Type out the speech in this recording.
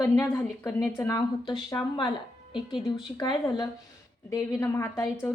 कन्या झाली. कन्येचं नाव होतं श्यामबाला. एके दिवशी काय झालं, देवीनं म्हातारीचं.